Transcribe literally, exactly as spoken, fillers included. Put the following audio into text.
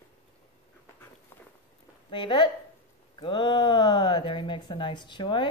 Leave it. Good. There he makes a nice choice.